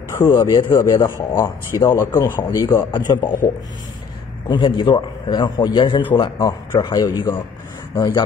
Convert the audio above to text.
特别特别的好啊，起到了更好的一个安全保护。弓片底座，然后延伸出来啊，这还有一个压。